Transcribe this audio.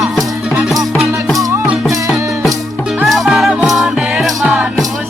আমার মনের মানুষ।